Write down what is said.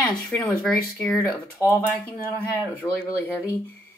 Freedom was very scared of a tall vacuum that I had. It was really, really heavy.